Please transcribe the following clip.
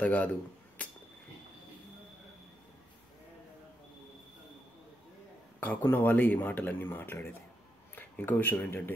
కాదు. కాకున్న వాళ్ళే ఈ మాటలన్నీ మాట్లాడేది. ఇంకో విషయం ఏంటంటే,